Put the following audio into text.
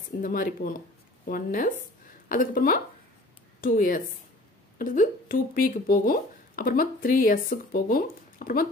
இந்த மாதிரி போகணும். 1s, அதுக்கப்புறமா 2s, அடுத்தது 2pக்கு போகும், அப்புறமா 3sக்கு போகும், அப்புறமா.